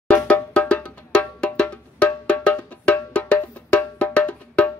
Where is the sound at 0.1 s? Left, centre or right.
Centre.